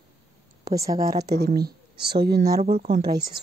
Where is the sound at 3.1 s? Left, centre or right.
Centre.